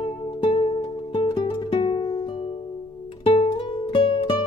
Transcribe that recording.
(no speech)